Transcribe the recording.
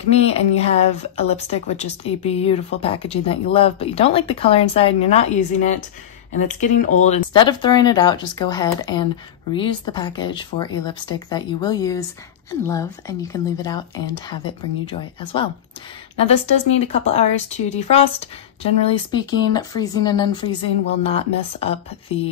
Me and you have a lipstick with just a beautiful packaging that you love, but you don't like the color inside and you're not using it and it's getting old, instead of throwing it out, just go ahead and reuse the package for a lipstick that you will use and love, and you can leave it out and have it bring you joy as well. Now this does need a couple hours to defrost. Generally speaking, freezing and unfreezing will not mess up the